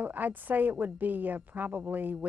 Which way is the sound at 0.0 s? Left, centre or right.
Right.